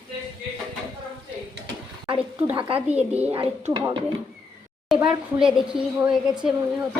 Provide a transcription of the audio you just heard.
আর একটু ঢাকা দিয়ে দিই, আর একটু হবে। এবার খুলে দেখি হয়ে গেছে মনে হচ্ছে।